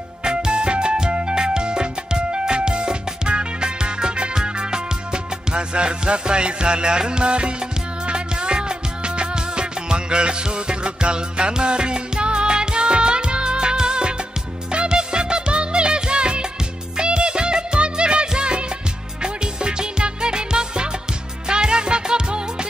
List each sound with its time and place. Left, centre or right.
0.2 s music: right